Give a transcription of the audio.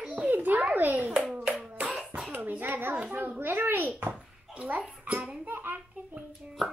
What are you doing? Oh my god, that was so glittery. Let's add in the activator.